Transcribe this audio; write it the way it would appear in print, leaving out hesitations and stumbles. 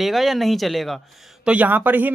चलेगा या नहीं चलेगा। तो यहाँ पर ही।